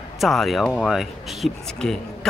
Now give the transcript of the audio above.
炸了我来翕一个。